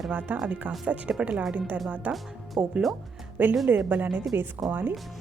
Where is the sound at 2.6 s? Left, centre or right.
Right.